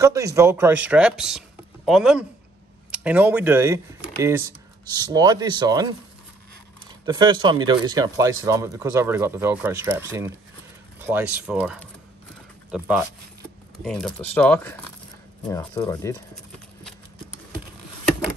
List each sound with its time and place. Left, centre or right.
0.0 s speech: centre
7.1 s speech: centre